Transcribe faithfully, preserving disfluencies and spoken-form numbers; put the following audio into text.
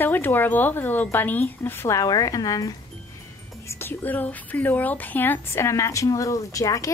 So adorable with a little bunny and a flower, and then these cute little floral pants and a matching little jacket.